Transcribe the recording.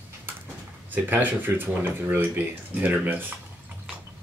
Say passion fruit's one that can really be hit or miss.